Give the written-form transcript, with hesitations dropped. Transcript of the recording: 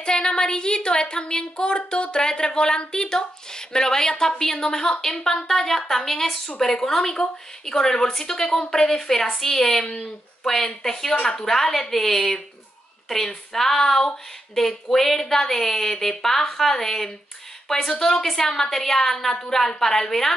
Este en amarillito es también corto, trae tres volantitos, me lo vais a estar viendo mejor en pantalla, también es súper económico y con el bolsito que compré de Fer así en, pues, en tejidos naturales, de trenzado, de cuerda, de paja, de... Pues eso, todo lo que sea material natural para el verano.